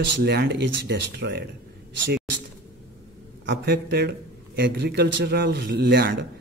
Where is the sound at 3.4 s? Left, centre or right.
Right.